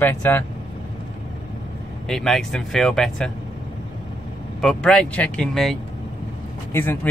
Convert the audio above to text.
Better. It makes them feel better. But brake checking me isn't